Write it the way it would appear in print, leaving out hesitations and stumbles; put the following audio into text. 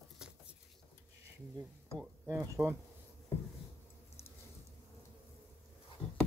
Şimdi bu en son.